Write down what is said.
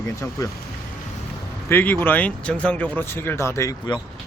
괜찮고요. 배기구 라인 정상적으로 체결 다 되어 있고요.